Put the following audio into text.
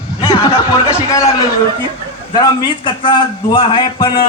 नाही, आता पोरगा शिकायला लागलं व्यवस्थित. जरा मीच कच्चा दुवा आहे पण.